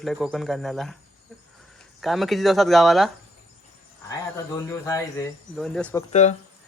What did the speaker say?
कोकण कन्याला. काय मग, किती दिवसात गावाला? आहे आता 2 दिवस आहे ते. 2 दिवस फक्त.